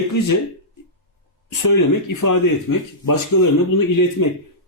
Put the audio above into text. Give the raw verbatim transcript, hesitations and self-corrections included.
Gereklice söylemek, ifade etmek, başkalarına bunu iletmek.